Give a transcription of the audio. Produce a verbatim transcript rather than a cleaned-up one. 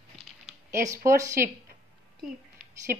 S for sheep. Sheep. Sheep.